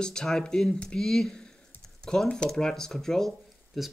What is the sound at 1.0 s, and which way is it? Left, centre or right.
Speech, centre.